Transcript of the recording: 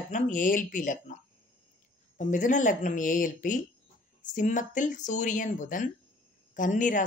லக்னம் ஏஎல்பி லக்னம். இப்போ மிதுன லக்னம் ஏஎல்பி, சிம்மத்தில் சூரியன் புதன், கன்னிராசி.